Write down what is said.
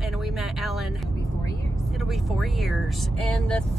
And we met Alan. It'll be 4 years. It'll be 4 years. And the